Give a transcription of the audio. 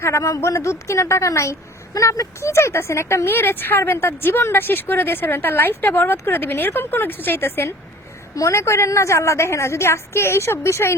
খারাপ, আমার বোনের দুধ কেনার টাকা নাই। মানে আপনি কি চাইতেছেন? একটা মেয়েরে ছাড়বেন, তার জীবনটা শেষ করে দিয়ে ছাড়বেন, তার লাইফটা বরবাদ করে দিবেন, এরকম কোনো কিছু চাইতেছেন? মনে করেন না যে আল্লাহ দেখে না। যদি আজকে এইসব বিষয়।